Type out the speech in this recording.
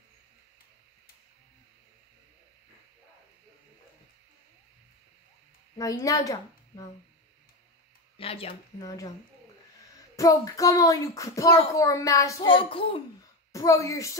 No, now jump. No. Now jump. Now jump. Bro, come on, you parkour master. Parkour. Bro, you're so.